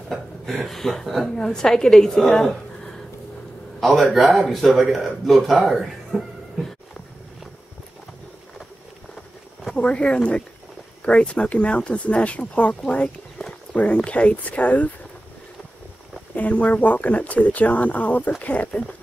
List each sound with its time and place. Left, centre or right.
0.1 s speech: centre
9.8 s speech: centre
16.3 s speech: left